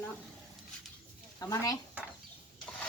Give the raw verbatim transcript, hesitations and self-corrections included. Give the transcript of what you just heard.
เอามาไหม